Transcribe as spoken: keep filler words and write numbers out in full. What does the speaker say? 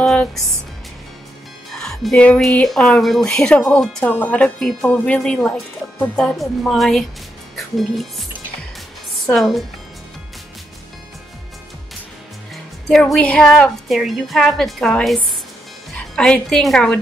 Looks very uh, relatable to a lot of people. Really liked I put that in my crease. So there we have, there you have it, guys. I think I would